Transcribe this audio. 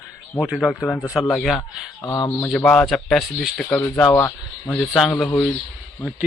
मोठे डॉक्टरांचा सल्ला घ्या, म्हणजे बाळाच्या स्पेशलिस्ट करत जावा, म्हणजे चांगलं होईल. मग ते.